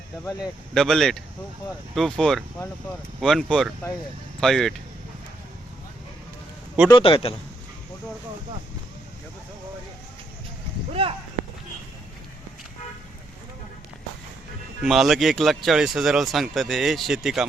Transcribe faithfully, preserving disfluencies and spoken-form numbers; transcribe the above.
Double eight. Double eight. Two four. Two four. One four. One four. Five eight. Five eight. कुठं होता का त्याला? मालक एक लाख चाळीस हजाराला सांगतात हे शेती काम.